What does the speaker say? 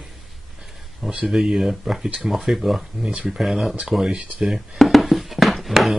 Obviously the brackets come off it, but I need to repair that. It's quite easy to do. Now